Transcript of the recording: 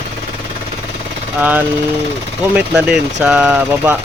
And comment na din sa baba.